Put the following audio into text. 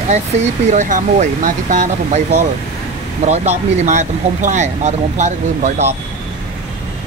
SC 251 Makita 18 V 110 មីលីម៉ែត្រទំហំផ្លែបាទទំហំផ្លែគឺ110។